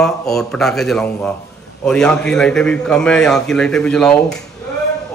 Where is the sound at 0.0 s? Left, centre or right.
Centre.